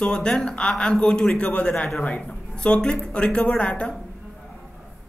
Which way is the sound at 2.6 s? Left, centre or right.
Centre.